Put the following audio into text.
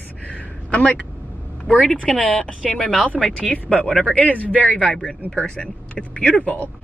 I'm like worried it's gonna stain my mouth and my teeth, but whatever. It is very vibrant in person. It's beautiful.